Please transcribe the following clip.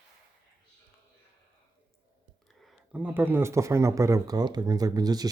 No na pewno jest to fajna perełka, tak więc jak będziecie